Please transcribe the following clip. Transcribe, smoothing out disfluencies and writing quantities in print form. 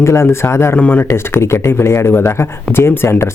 இங்கிலாந்து சாதாரணமான டெஸ்ட் கிரிக்கெட்டை விளையாடுவதாக James Anderson.